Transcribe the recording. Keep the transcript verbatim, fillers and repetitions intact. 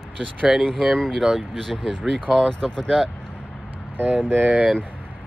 Just training him, you know, using his recall and stuff like that. And then